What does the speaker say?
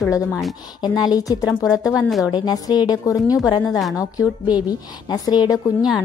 ുള്ളതുമാണ്. എന്നാൽ ഈ ചിത്രം പുറത്തു വന്നതോടെ നസ്രിയയുടെ കുഞ്ഞു പിറന്നതാണോ, ക്യൂട്ട് ബേബി നസ്രിയയുടെ കുഞ്ഞാണോ?